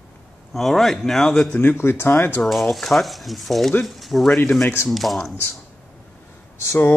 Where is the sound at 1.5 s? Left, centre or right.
Left.